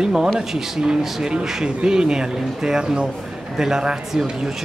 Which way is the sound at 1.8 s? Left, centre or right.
Centre.